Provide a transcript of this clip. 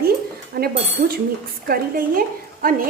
અને બધું જ મિક્સ કરી લઈએ અને.